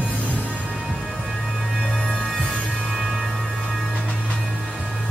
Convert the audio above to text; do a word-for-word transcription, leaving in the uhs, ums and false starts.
(no speech)